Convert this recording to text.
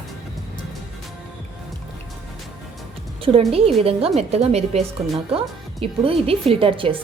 చూడండి, ఈ విధంగా మెత్తగా మెదిపేసుకున్నాక ఇప్పుడు ఇది ఫిల్టర్ చేసుకో.